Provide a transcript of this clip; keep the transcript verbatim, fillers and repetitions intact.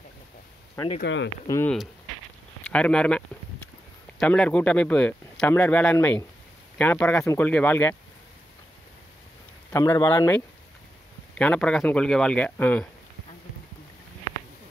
வண்டிக்கு ம் அருமை அருமை. தமிழர் கூட்டமைப்பு, தமிழர் வேளாண்மை ஞானப்பிரகாசம் கொள்கை வாழ்க. தமிழர் வேளாண்மை ஞானப்பிரகாசம் கொள்கை வாழ்க. ஆ.